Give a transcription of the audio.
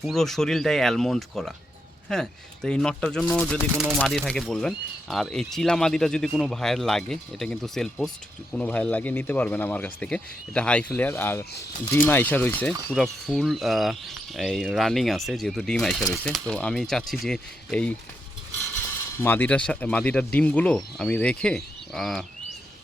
পুরো শরীরটাই অ্যালমন্ড করা। হ্যাঁ, তো এই নটটার জন্য যদি কোনো মাদি থাকে বলবেন। আর এই চিলা মাদিটা যদি কোনো ভাইয়ের লাগে, এটা কিন্তু সেল পোস্ট, কোনো ভাইয়ের লাগে নিতে পারবেন আমার কাছ থেকে। এটা হাই ফ্লেয়ার আর ডিম আইসা রয়েছে, পুরো ফুল এই রানিং আছে, যেহেতু ডিম আইসা রয়েছে। তো আমি চাচ্ছি যে এই মাদিটার ডিমগুলো আমি রেখে।